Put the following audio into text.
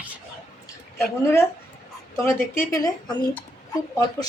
তা বন্ধুরা, তোমরা দেখতেই পেলে আমি খুব অল্প।